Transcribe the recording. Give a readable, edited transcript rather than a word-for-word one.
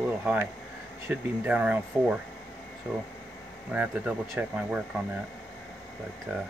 A little high. Should be down around 4. So I'm gonna have to double check my work on that. But